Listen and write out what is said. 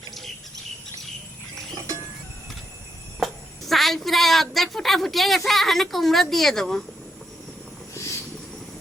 চাল প্রায় অর্ধেক ফুটা ফুটিয়ে গেছে, এখানে কুমড়ো দিয়ে দেবো।